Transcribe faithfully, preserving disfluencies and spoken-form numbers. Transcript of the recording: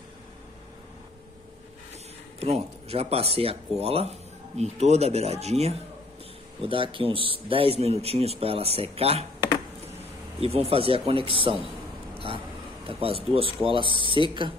Pronto, já passei a cola em toda a beiradinha. Vou dar aqui uns dez minutinhos para ela secar e vamos fazer a conexão, tá? Tá com as duas colas secas.